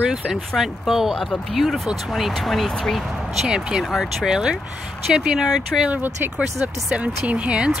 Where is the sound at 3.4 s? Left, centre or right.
Centre.